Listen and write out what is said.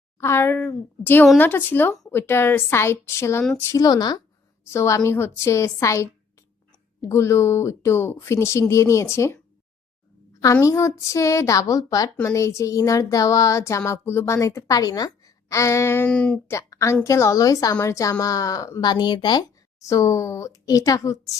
আর যে ওড়নাটা ছিল ওইটার সাইড সেলানো ছিল না, সো আমি হচ্ছে সাইডগুলো একটু ফিনিশিং দিয়ে নিয়েছি। আমি হচ্ছে ডাবল পার্ট, মানে এই যে ইনার দেওয়া জামাগুলো বানাইতে পারি না, and uncle always আমার জামা বানিয়ে দেয়। সো এটা হচ্ছে।